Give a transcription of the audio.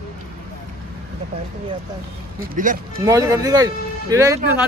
तो पहन भी आता है। मौज कर दी गाइस। इतने सारे।